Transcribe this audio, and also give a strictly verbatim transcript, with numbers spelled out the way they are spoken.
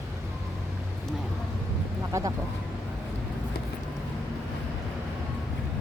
Ayan. Lakad ako.